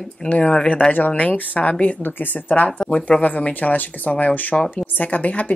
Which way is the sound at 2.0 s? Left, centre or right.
Left.